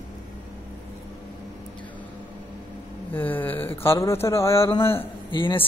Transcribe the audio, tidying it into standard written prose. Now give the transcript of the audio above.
Karbüratör ayarını iğnesi.